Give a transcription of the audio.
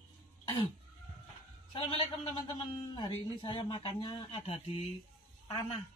Assalamualaikum teman-teman. Hari ini saya makannya ada di tanah.